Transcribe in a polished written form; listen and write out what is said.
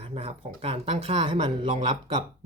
นะครับของการตั้งค่าให้มันรองรับกับ